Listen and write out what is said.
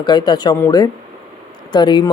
काही त्याच्यामुळे तरी.